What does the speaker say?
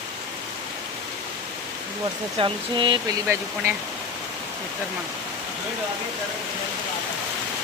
વરસાદ ચાલુ છે પેલી બાજુ પણ ખેતરમાં.